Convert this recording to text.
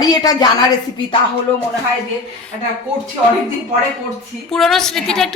এটা জানা রেসিপি, তা হলো মনে হয় যে এটা করছি, অনেকদিন পরে করছি। পুরোনো স্মৃতিটা।